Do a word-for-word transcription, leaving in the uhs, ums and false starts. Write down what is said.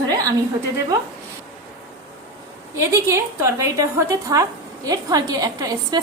ধরে আমি হতে দেব। এদিকে তরকারিটা হতে থাক, এর ফাঁকে একটা।